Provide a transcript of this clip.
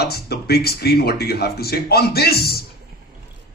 The big screen, what do you have to say on this?